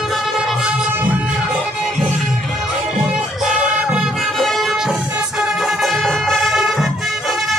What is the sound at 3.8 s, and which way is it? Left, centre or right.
Music, centre.